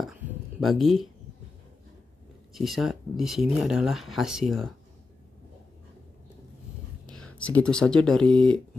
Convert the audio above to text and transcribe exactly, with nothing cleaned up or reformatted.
Bagi sisa di sini adalah hasil. Segitu saja dari.